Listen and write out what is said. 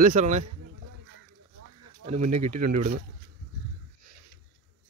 അല്ലേ സാറേ, അതിന് മുന്നേ കിട്ടിയിട്ടുണ്ട് ഇവിടുന്ന്.